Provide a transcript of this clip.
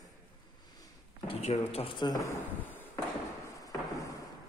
Digər otaqdır.